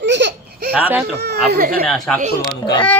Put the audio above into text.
હા મિત્રો, આપણું છે ને આ શાક ખોલવાનું કામ.